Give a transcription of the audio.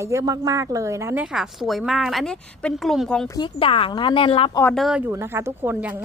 เยอะมากๆเลยนะเนี่ยค่ะ สวยมากนะอันนี้เป็นกลุ่มของพริกด่างนะแนนรับออเดอร์อยู่นะคะ ทุกคนอย่าง